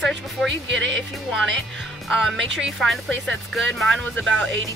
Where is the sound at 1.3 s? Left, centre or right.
Centre.